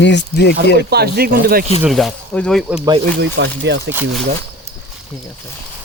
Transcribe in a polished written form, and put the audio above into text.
নিচ দিয়ে কি ওই পাশ দিয়ে কিন্তু ভাই খেজুর গাছ, ওই পাশ দিয়ে আছে খেজুর গাছ। ঠিক আছে।